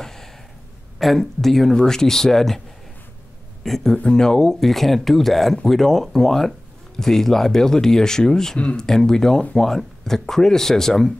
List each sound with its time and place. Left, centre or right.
0.0 s a sound: centre
0.9 s speech: centre
3.6 s speech: centre
8.5 s speech: left
8.8 s speech: centre